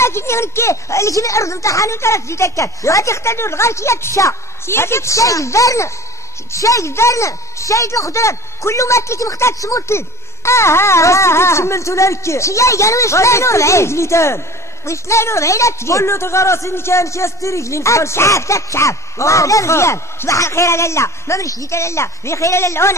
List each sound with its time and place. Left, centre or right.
0.0 s a man's voice: left